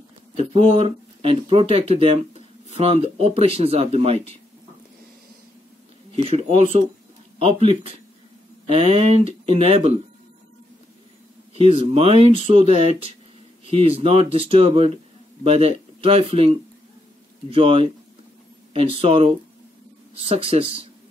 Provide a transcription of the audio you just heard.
the poor and protect them from the oppressions of the mighty. He should also uplift and enable his mind so that he is not disturbed by the trifling joy and sorrow, success.